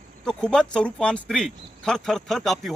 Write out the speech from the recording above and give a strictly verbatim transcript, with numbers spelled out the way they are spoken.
તો ખૂબ જ સ્વરૂપવાન સ્ત્રી થર થર થર કાપતી.